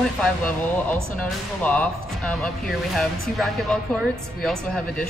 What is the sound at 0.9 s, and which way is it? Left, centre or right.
Speech, centre.